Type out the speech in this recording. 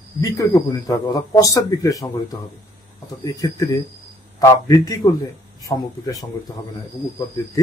বিক্রিয়কে পরিণত হবে, অর্থাৎ পশ্চাৎ বিক্রিয়া সংঘটিত হবে। অর্থাৎ এক্ষেত্রে তাপ বৃদ্ধি করলে সম্মুখ বিক্রিয়া সংঘটিত হবে না এবং উৎপাদ বৃদ্ধি।